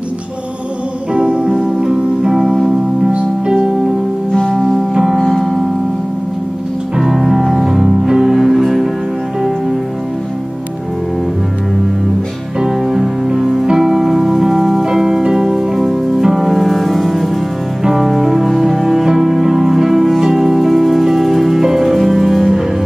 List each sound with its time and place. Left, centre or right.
1.1 s music: right
4.4 s music: centre
5.1 s music: centre
7.0 s music: centre
12.5 s music: centre